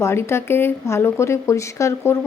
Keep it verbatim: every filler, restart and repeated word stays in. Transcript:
বাড়িটাকে ভালো করে পরিষ্কার করব।